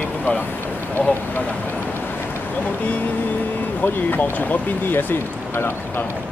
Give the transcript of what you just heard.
搬過啦。好好，唔該晒。有冇啲可以望住嗰邊啲嘢先？係啦，啊。